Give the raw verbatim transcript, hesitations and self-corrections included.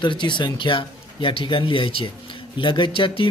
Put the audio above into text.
ची संख्या या ठिकाणी लिहायची आहे. लगतच्या तीन.